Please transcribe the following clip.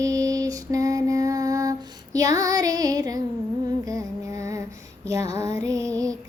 ಕೃಷ್ಣನ, ಯಾರೇ ರಂಗನ, ಯಾರೇ.